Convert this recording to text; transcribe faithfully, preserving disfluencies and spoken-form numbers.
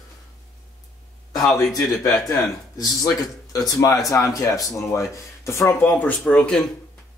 How they did it back then. This is like a, a Tamiya time capsule in a way. The front bumper's broken.